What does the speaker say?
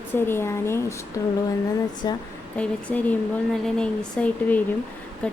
അരിയാനേ ഇഷ്ടമുള്ളൂ. എന്താണെന്ന് വെച്ചാൽ കൈവച്ചരിയുമ്പോൾ നല്ല നൈസായിട്ട് വരും.